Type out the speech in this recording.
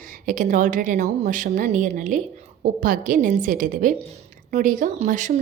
ಯಾಕೆಂದರೆ ಆಲ್ರೆಡಿ ನಾವು ಮಶ್ರೂಮ್ನ ನೀರಿನಲ್ಲಿ ಉಪ್ಪು ಹಾಕಿ ನೆನೆಸಿಟ್ಟಿದ್ದೀವಿ. ನೋಡಿ, ಈಗ ಮಶ್ರೂಮ್.